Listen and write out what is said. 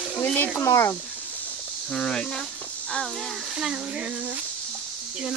We leave tomorrow. All right. No. Oh, yeah. Can I hold it?